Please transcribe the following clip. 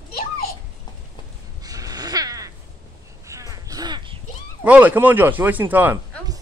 Do it. Roll it, come on, Josh, you're wasting time.